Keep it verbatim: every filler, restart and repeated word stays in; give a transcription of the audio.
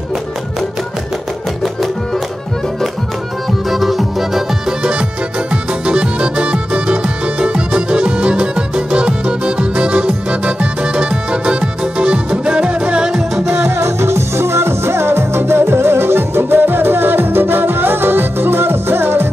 Bu dere derin dere, sular serin dere. Bu dere derin dere, sular serin.